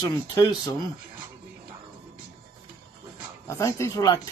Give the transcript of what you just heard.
Twosome. I think these were like